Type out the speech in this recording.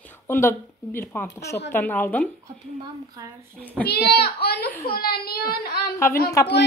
Onu da 1 poundluk shop'tan aldım. Kaplumbağa mı karşı? Bir de onu kullanıyorsun. Havin kaplumbağa.